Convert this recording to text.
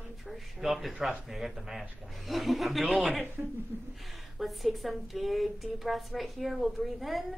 For sure. You'll have to trust me. I got the mask on. I'm doing it. Let's take some big deep breaths right here. We'll breathe in.